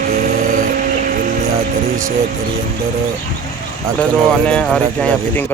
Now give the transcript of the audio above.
એ વ્હીલની આ ધરી છે, ધરી અંદર આપણે જો આને આ રીતે અહીંયા ફિટિંગ.